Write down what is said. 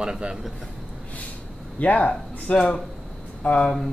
One of them. Yeah, so.